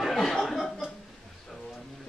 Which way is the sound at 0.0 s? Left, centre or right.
Centre.